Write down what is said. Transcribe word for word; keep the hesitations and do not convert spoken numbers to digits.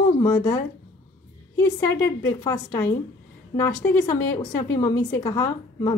Mother, he said at breakfast time. नाश्ते के समय उसने अपनी मम्मी से कहा, मम्मी।